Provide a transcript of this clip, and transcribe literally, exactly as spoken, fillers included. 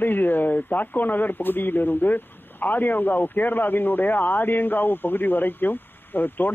தாட்கோ நகர் பகுதியிலிருந்து ஆரியங்காவு, கேரளாவினுடைய ஆரியங்காவு பகுதி வரைக்கும்.